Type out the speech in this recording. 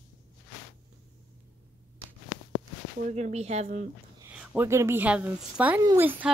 We're gonna be having fun with